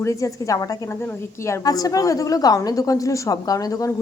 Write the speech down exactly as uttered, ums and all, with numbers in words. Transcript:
ঘুরেছি আজকে জামাটা কেনার জন্য, সে কি আর। আচ্ছা, প্রায় যতগুলো গাউনের দোকান ছিল সব গাউনের দোকান।